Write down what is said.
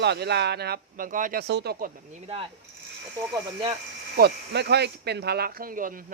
ลอดเวลานะครับ มันก็จะสู้ตัวกดแบบนี้ไม่ได้แต่ตัวกดแบบเนี้ยกดไม่ค่อยเป็นภาระเครื่องยนต์